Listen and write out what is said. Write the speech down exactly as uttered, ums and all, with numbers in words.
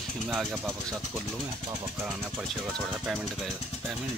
मैं आ गया पापा के साथ कुल्लू में, पापा कराना पर्चे का थोड़ा सा पेमेंट का पेमेंट।